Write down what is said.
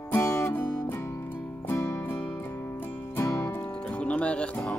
Kijk goed naar mijn rechterhand.